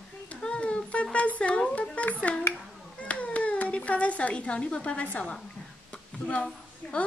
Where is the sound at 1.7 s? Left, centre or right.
Left.